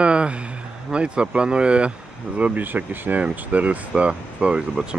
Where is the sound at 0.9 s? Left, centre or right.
Centre.